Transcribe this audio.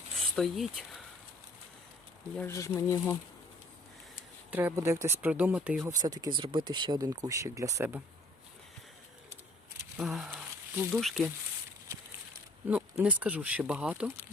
Стоїть. Як же ж мені його треба буде якось придумати, його все-таки зробити ще один кущик для себе. Плодушки, ну, не скажу, що багато.